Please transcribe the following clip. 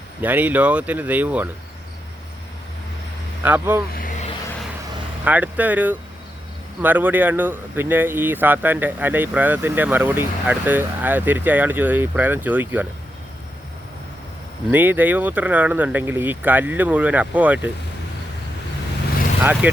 ഞാൻ ഈ ലോകത്തിന്റെ ദൈവമാണ്. അപ്പം അടുത്ത ഒരു മറുപടിയാണ് പിന്നെ ഈ സാത്താന്റെ, അല്ല ഈ പ്രേതത്തിന്റെ മറുപടി. അടുത്ത് തിരിച്ച് അയാൾ ഈ പ്രേതം ചോദിക്കുകയാണ്, നീ ദൈവപുത്രനാണെന്നുണ്ടെങ്കിൽ ഈ കല്ല് മുഴുവൻ അപ്പമായിട്ട് ആക്കി.